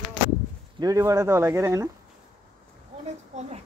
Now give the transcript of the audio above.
ड्युटीबाट त होला के अरे होइन?